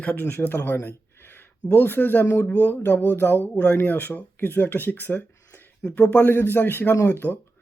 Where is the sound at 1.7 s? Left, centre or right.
Left.